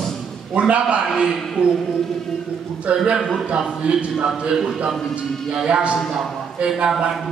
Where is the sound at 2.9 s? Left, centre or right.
Right; by 4.8 s centre.